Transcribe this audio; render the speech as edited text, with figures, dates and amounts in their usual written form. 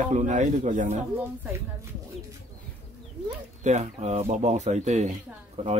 ខ្លួនឯងឬក៏យ៉ាងណា? បងស្រីនៅមួយ ផ្ទះរបស់បងស្រីទេគាត់ឲ្យ។